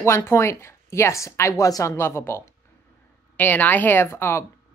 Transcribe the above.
At one point, yes, I was unlovable. And I have